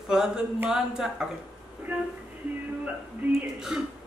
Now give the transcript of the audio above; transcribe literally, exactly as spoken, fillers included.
For the montage. Okay. Welcome to the.